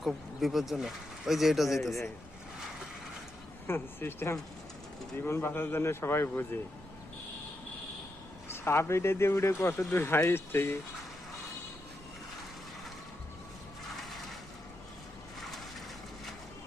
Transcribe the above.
খুব বিপজ্জনক। ওই যে এটা যেতেছে। সিস্টেম জীবন বাঁচার জন্য সবাই বোঝে। সাপ এটা দিয়ে উঠে কত দূর হাইস্ট থেকে।